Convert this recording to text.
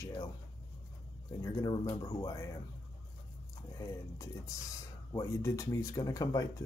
Jail. And you're going to remember who I am. And it's what you did to me is going to come bite.